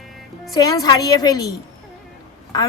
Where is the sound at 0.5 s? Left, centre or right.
Centre.